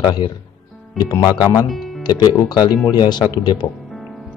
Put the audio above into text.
Terakhir di pemakaman TPU Kalimulya 1 Depok.